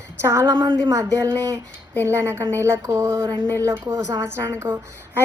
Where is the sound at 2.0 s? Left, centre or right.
Right.